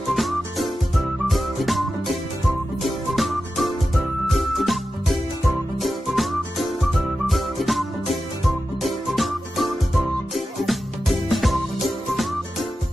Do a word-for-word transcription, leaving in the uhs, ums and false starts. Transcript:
(no speech)